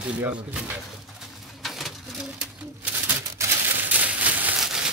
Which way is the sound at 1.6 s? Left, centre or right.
Centre.